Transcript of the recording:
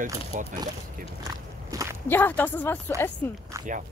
Geld in Fortnite ausgebe. Ja, das ist was zu essen. Ja.